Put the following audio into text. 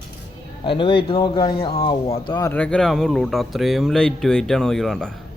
അതിന്റെ വെയിറ്റ് നോക്കുകയാണെങ്കിൽ അത് അര ഗ്രാമേ ഉള്ളൂ കേട്ടോ. അത്രയും ലൈറ്റ് വെയിറ്റ് ആണ് നോക്കിക്കോണ്ട.